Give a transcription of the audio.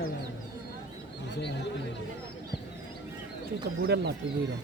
তুই তো বুড়ের না, তুই বুড়া।